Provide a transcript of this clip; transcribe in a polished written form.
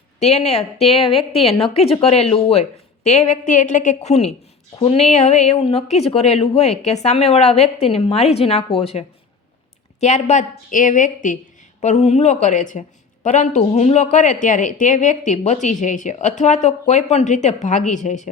તેને તે વ્યક્તિએ નક્કી જ કરેલું હોય, તે વ્યક્તિ એટલે કે ખૂની, ખૂનીએ હવે એવું નક્કી જ કરેલું હોય કે સામેવાળા વ્યક્તિને મારી જ નાખવો છે. ત્યારબાદ એ વ્યક્તિ પર હુમલો કરે છે, પરંતુ હુમલો કરે ત્યારે તે વ્યક્તિ બચી જાય છે અથવા તો કોઈપણ રીતે ભાગી જાય છે.